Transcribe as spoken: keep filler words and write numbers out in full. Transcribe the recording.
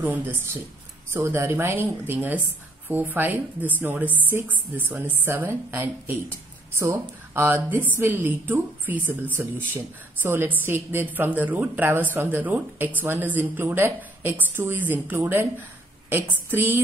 Prune this tree. So the remaining thing is four, five, this node is six, this one is seven and eight. So uh, this will lead to feasible solution. So let's take that from the root, traverse from the root, x one is included, x two is included, x three.